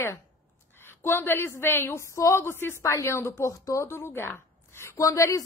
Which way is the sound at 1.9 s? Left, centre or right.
Left.